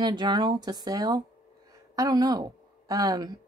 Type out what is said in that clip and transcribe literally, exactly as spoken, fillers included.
A journal to sell? I don't know. Um,